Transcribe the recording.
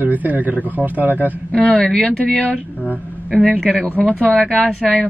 El en el que recogemos toda la casa. No, en el vídeo anterior, en el que recogemos toda la casa y nos